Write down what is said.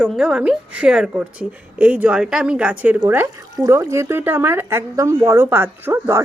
সঙ্গেও আমি শেয়ার করছি। এই জলটা আমি গাছের গোড়ায় পুরো, যেহেতু এটা আমার একদম বড় পাত্র, 10